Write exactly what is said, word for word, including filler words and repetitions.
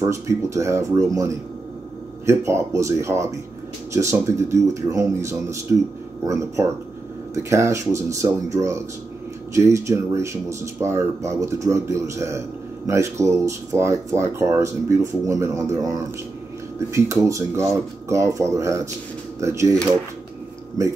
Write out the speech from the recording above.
First people to have real money. Hip-hop was a hobby, just something to do with your homies on the stoop or in the park. The cash was in selling drugs. Jay's generation was inspired by what the drug dealers had: nice clothes, fly, fly cars, and beautiful women on their arms. The peacoats and God, Godfather hats that Jay helped make.